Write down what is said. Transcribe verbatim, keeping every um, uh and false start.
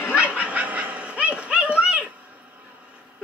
Hey, hey, wait!